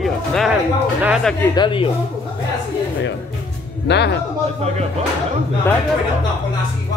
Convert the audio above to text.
Ó. Narra, narra daqui, dali, ó. Aí, ó. Narra. Tá gravando? Tá gravando.